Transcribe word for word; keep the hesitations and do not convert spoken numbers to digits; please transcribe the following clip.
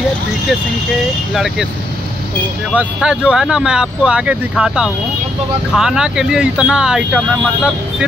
BK Singh के लड़के से। तो व्यवस्था जो है ना, मैं आपको आगे दिखाता हूँ। खाना के लिए इतना आइटम है, मतलब सिर्फ।